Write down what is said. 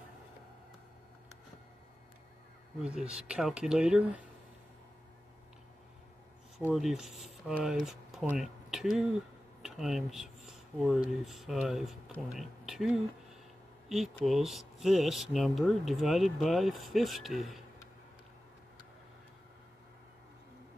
With this calculator, 45.2 times 45.2 equals this number divided by 50.